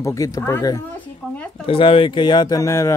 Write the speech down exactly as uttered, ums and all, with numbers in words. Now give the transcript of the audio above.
Un poquito porque ah, no, sí, con esto usted sabe que ya tener.